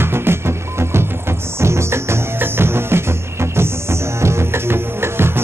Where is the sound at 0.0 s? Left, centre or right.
Right.